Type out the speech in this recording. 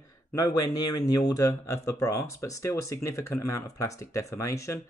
Nowhere near in the order of the brass, but still a significant amount of plastic deformation.